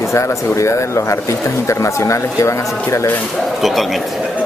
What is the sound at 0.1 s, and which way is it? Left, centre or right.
Speech, left.